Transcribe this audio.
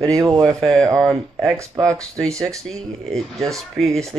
Medieval Warfare on Xbox 360. It just previously.